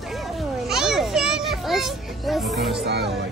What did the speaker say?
What kind of style? Like.